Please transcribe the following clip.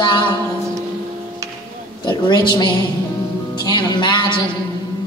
But rich men can't imagine.